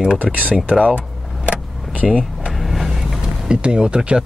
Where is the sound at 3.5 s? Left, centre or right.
Right.